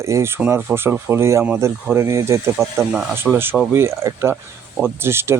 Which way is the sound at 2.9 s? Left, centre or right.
Centre.